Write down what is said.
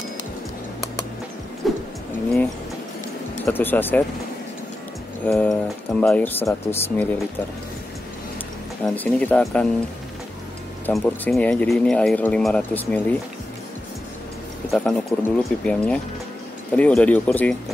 Ini satu saset, tambah air 100 ml. Nah, di sini kita akan campur ke sini ya. Jadi ini air 500 ml. Kita akan ukur dulu ppm-nya. Tadi udah diukur sih.